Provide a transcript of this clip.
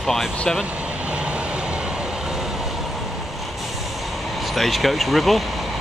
57. Stagecoach Ribble.